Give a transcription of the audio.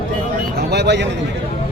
थांबाय पाहिजे ना तुम्ही.